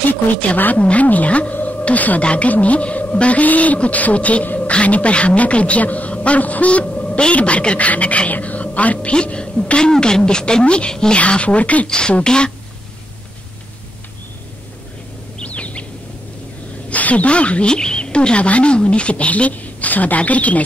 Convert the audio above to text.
से कोई जवाब न मिला तो सौदागर ने बगैर कुछ सोचे खाने पर हमला कर दिया और खूब पेट भरकर खाना खाया और फिर गर्म गर्म बिस्तर में लिहाफ ओढ़कर सो गया। सुबह हुई तो रवाना होने से पहले सौदागर की नजर।